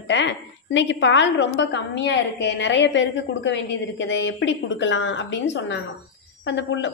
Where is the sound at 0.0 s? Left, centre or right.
Left.